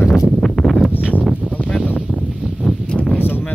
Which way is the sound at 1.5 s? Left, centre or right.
Left.